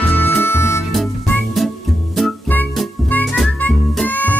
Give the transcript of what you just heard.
(no speech)